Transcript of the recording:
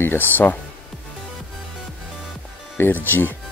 Olha só. Perdi.